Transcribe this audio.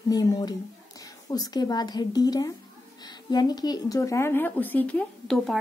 Memory. उसके बाद है DRAM, यानी कि जो रैम है उसी के दो पार्ट।